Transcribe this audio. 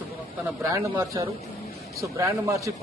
తన బ్రాండ్ మార్చారు. So brand మార్చి.